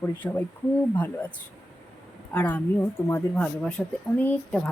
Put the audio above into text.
করি সবাই খুব ভালো আছো, আর আমিও তোমাদের ভালোবাসাতে অনেকটা ভালো।